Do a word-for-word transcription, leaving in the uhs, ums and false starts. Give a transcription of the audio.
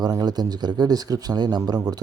விவரங்களை தெரிஞ்சுக்கிறதுக்கு டிஸ்கிரிப்ஷன்லேயே நம்பரும் கொடுத்து.